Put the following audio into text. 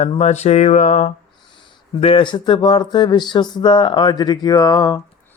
നന്മ ചെയ്യുക. ദേശത്ത് പാർത്ത് വിശ്വസ്തത ആചരിക്കുക.